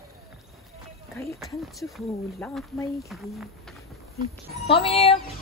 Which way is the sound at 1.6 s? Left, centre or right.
Centre.